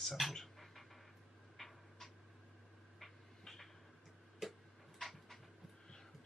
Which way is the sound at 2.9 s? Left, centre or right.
Centre.